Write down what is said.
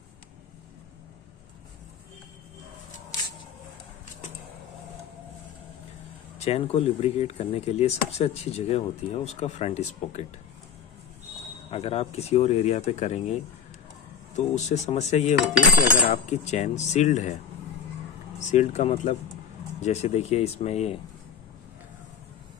चैन को लुब्रिकेट करने के लिए सबसे अच्छी जगह होती है उसका फ्रंट स्पॉकेट। अगर आप किसी और एरिया पे करेंगे तो उससे समस्या ये होती है कि अगर आपकी चैन सील्ड है, सील्ड का मतलब जैसे देखिए इसमें ये।